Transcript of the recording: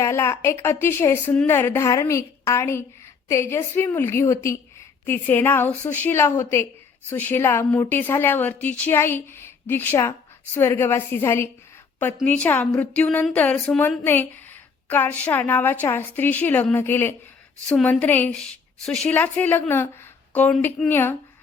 त्याला एक अतिशय सुंदर, धार्मिक आणि तेजस्वी मुलगी होती. तिचे नाव सुशीला होते. सुशीला मोठी झाल्यावर तिची आई दीक्षा स्वर्गवासी झाली. पत्नीच्या मृत्यूनंतर सुमंतने कार्षा नावाच्या स्त्रीशी लग्न केले. सुमंतने सुशीलाचे लग्न कौंडिन्य.